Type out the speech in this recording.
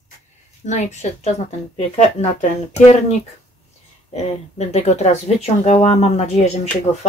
No i przyszedł czas na ten piernik. Będę go teraz wyciągała. Mam nadzieję, że mi się go